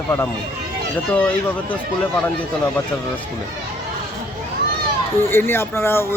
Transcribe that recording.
পাঠামু? এটা তো এইভাবে তো স্কুলে পাঠান যেত না বাচ্চাদের স্কুলে। তো এ নিয়ে আপনারা?